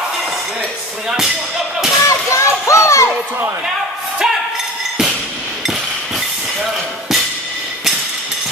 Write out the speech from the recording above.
6, 29, go, go, go. Come on, John, pull it! Time. Time. 7.